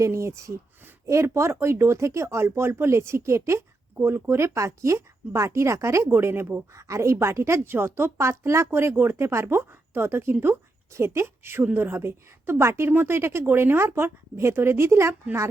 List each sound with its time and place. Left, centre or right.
0.0 s speech: right